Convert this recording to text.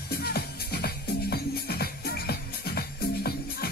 (no speech)